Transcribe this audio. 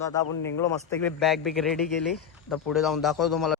आता आपण निघलो मस्त, bag big ready केली. आता पुढे जाऊन दाखवतो तुम्हाला.